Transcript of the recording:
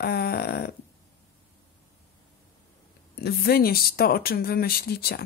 wynieść to, o czym wy myślicie.